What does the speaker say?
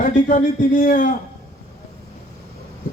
या ठिकाणी तिने.